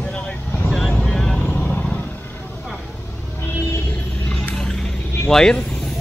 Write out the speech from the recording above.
Wire?